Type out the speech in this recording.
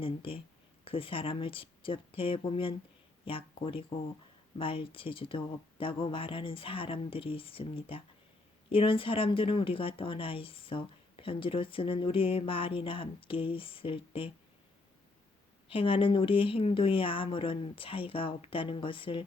그 사람을 직접 대해보면 약골이고 말재주도 없다고 말하는 사람들이 있습니다. 이런 사람들은 우리가 떠나 있어 편지로 쓰는 우리의 말이나 함께 있을 때 행하는 우리 행동에 아무런 차이가 없다는 것을.